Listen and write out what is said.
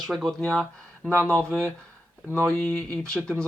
Zeszłego dnia na nowy. No i przy tym